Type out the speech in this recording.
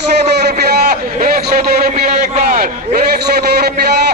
102 रुपया, 102 रुपया एक बार, 102 रुपया।